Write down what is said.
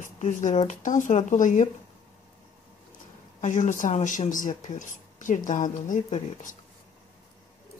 Düzleri ördükten sonra dolayıp ajurlu sarmaşığımızı yapıyoruz. Bir daha dolayıp örüyoruz.